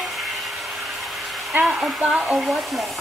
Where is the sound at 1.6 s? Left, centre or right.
Centre.